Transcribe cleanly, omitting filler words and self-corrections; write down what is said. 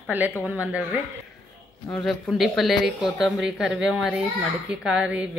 ಪಲ್ಯ ತೊಗೊಂಡ್ ಬಂದಳ್ರಿ. ನೋಡ್ರಿ, ಪುಂಡಿ ಪಲ್ಯ ರೀ, ಕೊತ್ತಂಬರಿ, ಕರಿಬೇವು ರೀ, ಮಡಕಿ ಕಾಳು ರೀ.